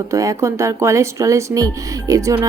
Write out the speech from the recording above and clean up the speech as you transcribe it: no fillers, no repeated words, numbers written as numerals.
হতো। এখন তো আর কলেজ টলেজ নেই, এর জন্য।